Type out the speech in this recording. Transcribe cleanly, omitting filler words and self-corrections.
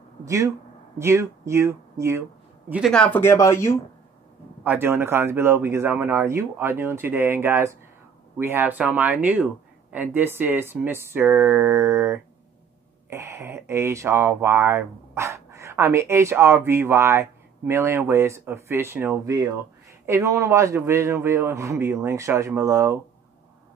You think I forget about you? Are doing the comments below because I'm gonna you are doing today. And guys, we have somebody new, and this is Mr. HRVY Million Ways official video. If you want to watch the original video, it will be a link section below.